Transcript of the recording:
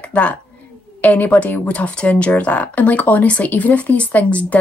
That anybody would have to endure that. And like honestly, even if these things did